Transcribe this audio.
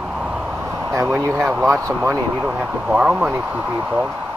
And when you have lots of money and you don't have to borrow money from people,